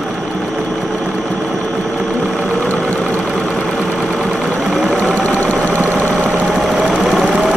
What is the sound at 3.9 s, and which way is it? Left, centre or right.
Sewing machine, centre.